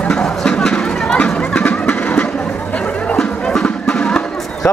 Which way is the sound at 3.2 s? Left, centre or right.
Centre.